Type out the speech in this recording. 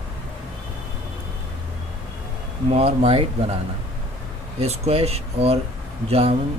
Marmite बनाना। Squash और जामुन।